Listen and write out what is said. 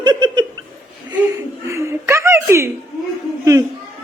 का काय ती?